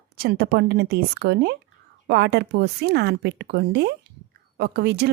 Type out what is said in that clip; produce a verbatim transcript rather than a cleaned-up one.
చింతపండుని తీసుకొని వాటర్ పోసి నానపెట్టుకోండి. ఒక విజిల్.